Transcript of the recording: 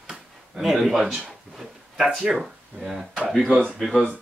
And then punch. That's you. Yeah. But because.